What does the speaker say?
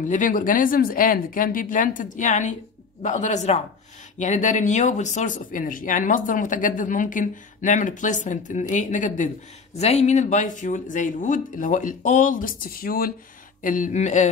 Living organisms and can be planted، يعني بقدر ازرعه، يعني ده renewable source of energy، يعني مصدر متجدد ممكن نعمل replacement، إيه، نجدده. زي مين ال biofuel؟ زي ال wood اللي هو ال oldest fuel.